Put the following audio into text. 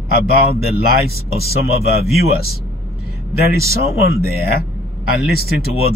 About the lives of some of our viewers. There is someone there, and listen to what